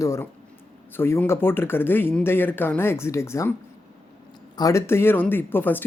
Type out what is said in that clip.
வரும். ஸோ இவங்க போட்டிருக்கிறது இந்த இயருக்கான எக்ஸிட் எக்ஸாம். அடுத்த இயர் வந்து இப்போ ஃபஸ்ட்.